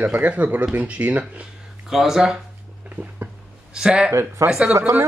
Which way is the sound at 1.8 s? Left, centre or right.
Centre.